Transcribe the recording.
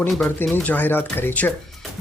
ભરતીની જાહેરાત કરી છે.